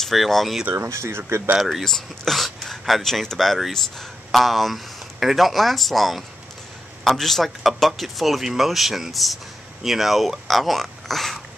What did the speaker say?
Very long either. Most of these are good batteries. Had to change the batteries. And they don't last long. I'm just like a bucket full of emotions. You know, I don't.